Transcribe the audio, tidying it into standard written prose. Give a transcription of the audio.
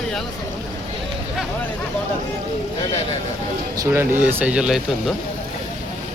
చూడండి ఏ సైజులో అయితే ఉందో.